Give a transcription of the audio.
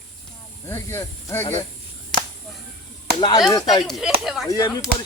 হ্যাঁ। লাল হয়ে তাই কি? ওই এমনি।